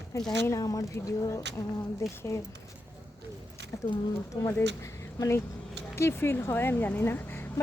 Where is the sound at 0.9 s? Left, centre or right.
Left.